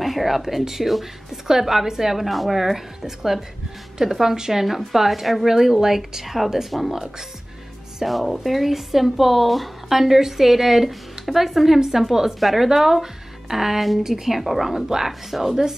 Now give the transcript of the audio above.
My hair up into this clip. Obviously I would not wear this clip to the function, but I really liked how this one looks. So very simple, understated. I feel like sometimes simple is better though, and you can't go wrong with black. So this